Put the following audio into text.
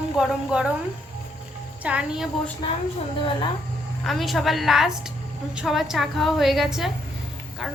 গরম গরম চা নিয়ে বসলাম সন্ধেবেলা। আমি সবার লাস্ট, সবার চা খাওয়া হয়ে গেছে, কারণ।